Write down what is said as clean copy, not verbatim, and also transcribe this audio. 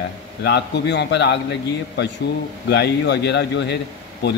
रात को भी वहाँ पर आग लगी है, पशु गाय वगैरह जो है।